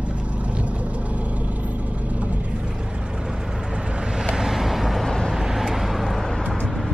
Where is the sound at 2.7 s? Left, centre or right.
Right.